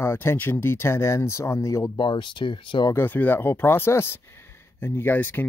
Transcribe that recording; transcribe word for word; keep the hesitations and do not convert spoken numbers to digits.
Uh, tension detent ends on the old bars too. So I'll go through that whole process and you guys can